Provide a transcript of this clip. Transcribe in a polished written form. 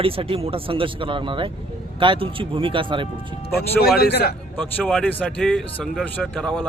वाढीसाठी मोठा संघर्ष करावा लागणार आहे. काय तुमची भूमिका असणार आहे पुढची? पक्षवाढीसाठी संघर्ष करावा.